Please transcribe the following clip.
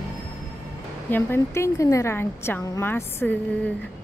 Yang penting kena rancang masa.